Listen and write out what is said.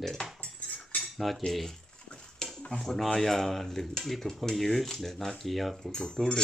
No ces tus no yog lwm ib tug phooj ywg, ntawm no ces yog kuv tus tub Lwm.